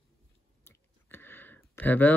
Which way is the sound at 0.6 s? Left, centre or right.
Centre.